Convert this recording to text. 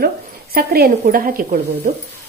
ಸಕ್ಕರೆಯನ್ನು ಕೂಡ ಹಾಕಿಕೊಳ್ಬಹುದು.